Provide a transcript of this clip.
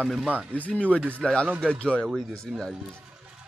I'm a man. You see me wey dey see like I no get joy wey dey see me like this.